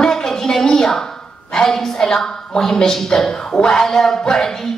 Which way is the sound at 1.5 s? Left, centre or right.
Centre.